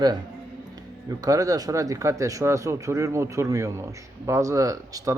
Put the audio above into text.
Yukarı da şuraya dikkat et. Şurası oturuyor mu oturmuyor mu? Bazı çıtalar.